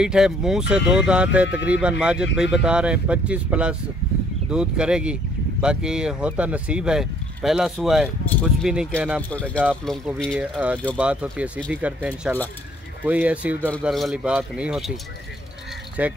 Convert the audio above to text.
है, मुंह से दो दांत है, तकरीबन माजिद भाई बता रहे हैं 25 प्लस दूध करेगी। बाकी होता नसीब है, पहला सुआ है, कुछ भी नहीं कहना पड़ेगा आप लोगों को भी। जो बात होती है सीधी करते हैं इंशाल्लाह, कोई ऐसी उधर उधर वाली बात नहीं होती। चेक।